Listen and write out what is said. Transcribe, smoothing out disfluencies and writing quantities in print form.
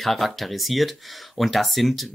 Charakterisiert. Und das sind,